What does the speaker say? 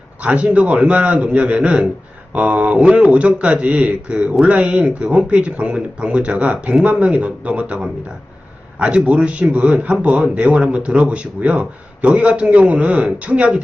관심도가 얼마나 높냐면은 오늘 오전까지 그 온라인 그 홈페이지 방문자가 100만 명이 넘었다고 합니다. 아직 모르신 분 한번 내용을 한번 들어보시고요. 여기 같은 경우는 청약이